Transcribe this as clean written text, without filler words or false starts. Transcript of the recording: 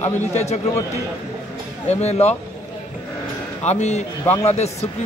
আমি নিতাই চক্রবর্তী, MA ল। আমি Bangladesh supreme.